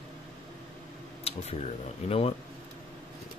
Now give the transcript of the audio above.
We'll figure it out. You know what?